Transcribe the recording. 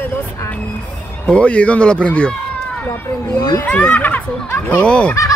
De 2 años. Oye, ¿y dónde lo aprendió? Lo aprendió en YouTube. Oh.